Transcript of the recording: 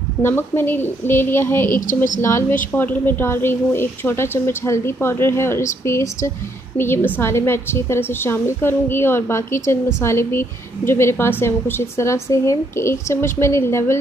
नमक मैंने ले लिया है, 1 चम्मच लाल मिर्च पाउडर मैं डाल रही हूँ, 1 छोटा चम्मच हल्दी पाउडर है और इस पेस्ट में ये मसाले मैं अच्छी तरह से शामिल करूँगी। और बाकी चंद मसाले भी जो मेरे पास हैं वो कुछ इस तरह से हैं कि 1 चम्मच मैंने लेवल।